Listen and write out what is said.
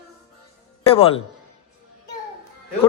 Ball.